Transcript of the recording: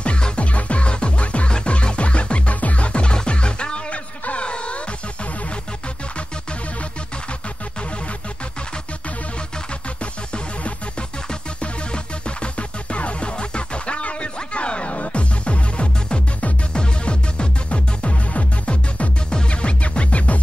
(no speech)